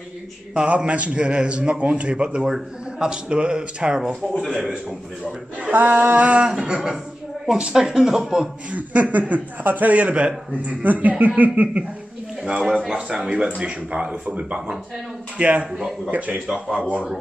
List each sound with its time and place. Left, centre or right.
0.6 s speech: right
5.6 s a man's voice: right
6.4 s speech: centre
8.7 s a man's voice: right
12.9 s speech: centre
16.4 s speech: centre